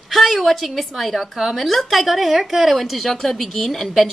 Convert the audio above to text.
Hi, you're watching MissMalli.com, and look, I got a haircut. I went to Jean-Claude Biguine and